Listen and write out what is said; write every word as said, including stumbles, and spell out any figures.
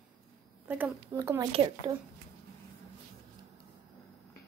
Look at, look at my character.